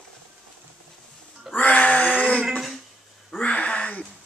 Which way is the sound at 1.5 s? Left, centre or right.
Left.